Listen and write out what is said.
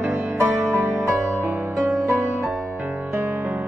(no speech)